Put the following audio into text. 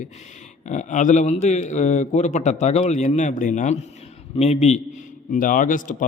அதில் வந்து கூறப்பட்ட தகவல் என்ன அப்படின்னா, மேபி இந்த ஆகஸ்ட்.